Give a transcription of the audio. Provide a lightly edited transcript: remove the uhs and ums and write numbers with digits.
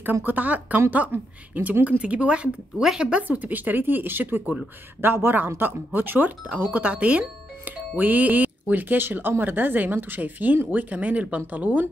كام قطعه كام طقم، انت ممكن تجيبي واحد واحد بس وتبقي اشتريتي الشتوي كله. ده عبارة عن طقم hot short اهو، قطعتين، والكاش القمر ده زي ما أنتم شايفين، وكمان البنطلون.